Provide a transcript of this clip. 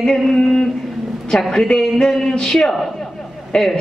자, 그대는 쉬어. 예.